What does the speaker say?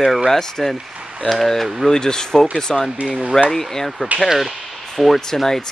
Their rest and really just focus on being ready and prepared for tonight's